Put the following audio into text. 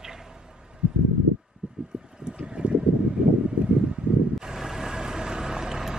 (no speech)